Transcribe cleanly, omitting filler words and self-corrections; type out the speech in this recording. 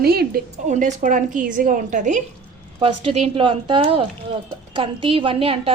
వండేసుకోవడానికి ఈజీగా ఉంటుంది. ఫస్ట్ దీంట్లో అంతా కంతి ఇవన్నీ అంటారు.